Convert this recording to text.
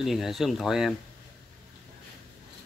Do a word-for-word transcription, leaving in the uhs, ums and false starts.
Liên hệ số điện thoại em.